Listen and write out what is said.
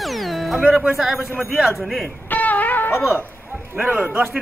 अब मेरो पैसा आएपछि म दिइहाल्छु नि। अब मेरो 10 दिन।